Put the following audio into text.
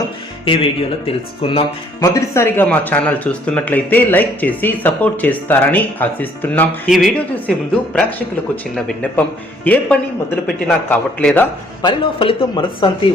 ఈ వీడియోలో తెలుసుకుందాం. మొదటిసారిగా మా ఛానల్ చూస్తున్నట్లయితే లైక్ చేసి సపోర్ట్ చేస్తారని ఆశిస్తున్నాం. ఈ వీడియో చూసే ముందు ప్రేక్షకులకు చిన్న విన్నపం. ఏ పని మొదలుపెట్టినా కావట్లేదా? పనిలో ఫలితం, మనశ్శాంతి.